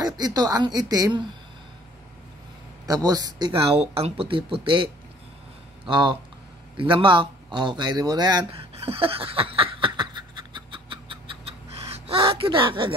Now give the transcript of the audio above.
Ito ang itim. Tapos ikaw ang puti-puti. Oh, tingnan mo. Oh, kainin mo na yan. Ah, kinakagat.